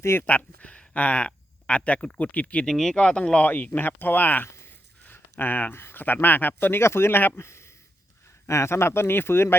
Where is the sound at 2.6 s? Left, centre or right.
Centre.